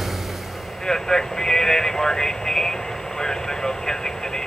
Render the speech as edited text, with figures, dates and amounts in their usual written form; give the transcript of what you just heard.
CSX B880 Mark 18, clear signal Kensington.